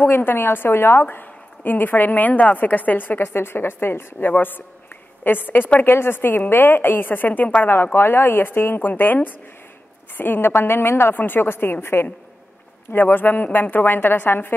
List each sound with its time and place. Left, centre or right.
0.0 s a woman's voice: left
1.1 s a woman's voice: left
7.6 s a woman's voice: left
12.9 s a woman's voice: left